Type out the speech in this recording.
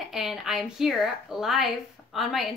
And I'm here live on my